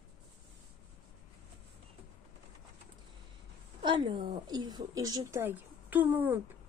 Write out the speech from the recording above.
Alors, il faut, et je tag tout le monde.